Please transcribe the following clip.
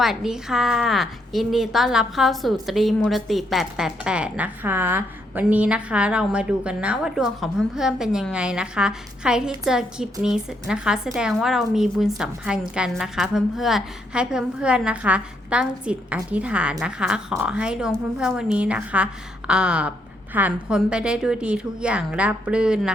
วัสดีค่ะ ยินดีต้อนรับเข้าสู่ตรีมูรติ 888 นะคะ วันนี้นะคะเรามาดูกันนะว่าดวงของเพื่อนๆเป็นยังไงนะคะ ใครที่เจอคลิปนี้นะคะ แสดงว่าเรามีบุญสัมพันธ์กันนะคะ เพื่อนๆให้เพื่อนๆนะคะ ตั้งจิตอธิษฐานนะคะ ขอให้ดวงเพื่อนๆวันนี้นะคะ ผ่านพ้นไปได้ด้วยดีทุกอย่างราบรื่นนะ